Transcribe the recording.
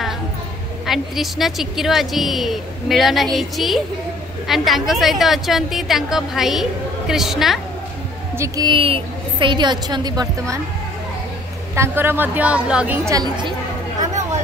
And ତୃଷ୍ଣା ଚିକିର ଆଜି ମିଳନ ହେଇଛି। ଆଣ୍ଡ ତାଙ୍କ ସହିତ ଅଛନ୍ତି ତାଙ୍କ ଭାଇ କୃଷ୍ଣା, ଯିଏକି ସେଇଠି ଅଛନ୍ତି ବର୍ତ୍ତମାନ। ତାଙ୍କର ମଧ୍ୟ ବ୍ଲଗିଂ ଚାଲିଛି।